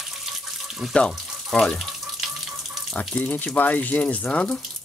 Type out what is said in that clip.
Então, olha, aqui a gente vai higienizando.